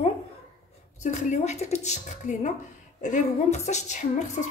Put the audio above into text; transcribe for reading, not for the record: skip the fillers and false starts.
تنخليوها حتى كتشقق لينا، غير هو ما خصهاش تحمر، خصها.